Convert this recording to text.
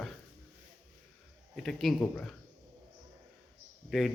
এটা king cobra.